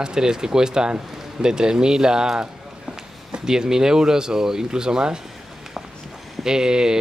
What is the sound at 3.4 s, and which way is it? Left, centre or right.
Speech, centre.